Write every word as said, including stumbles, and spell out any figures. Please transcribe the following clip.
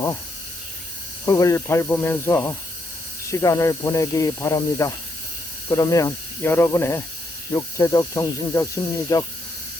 흙을 밟으면서 시간을 보내기 바랍니다. 그러면 여러분의 육체적, 정신적, 심리적